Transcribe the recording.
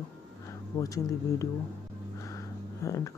Watching the video and.